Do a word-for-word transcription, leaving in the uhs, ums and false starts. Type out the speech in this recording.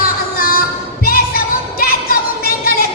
அல்லாஹ், பேசவும் கேட்கவும் எங்களுக்கு.